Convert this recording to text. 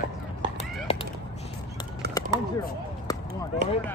1-0. 1.